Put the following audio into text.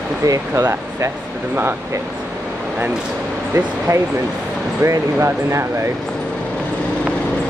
The vehicle access for the market, and this pavement's really rather narrow.